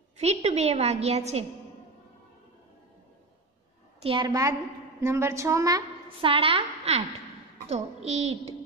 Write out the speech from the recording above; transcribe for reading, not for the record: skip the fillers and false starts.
Fit 2 વાગ્યા છે. ત્યારબાદ નંબર 6માં 8:30, તો ઇટ.